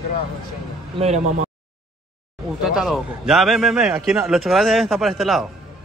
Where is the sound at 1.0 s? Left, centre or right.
Right.